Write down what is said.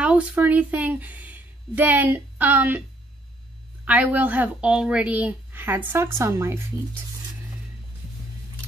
House for anything, then I will have already had socks on my feet.